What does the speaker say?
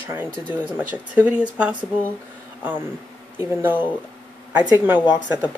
Trying to do as much activity as possible, even though I take my walks at the